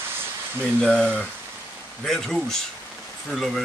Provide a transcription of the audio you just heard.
Men hvert hus fylder vel.